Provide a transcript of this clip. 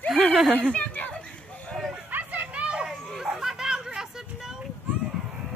I said no. This is my boundary. I said no.